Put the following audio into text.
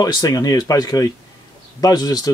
Hottest thing on here is basically those resistors.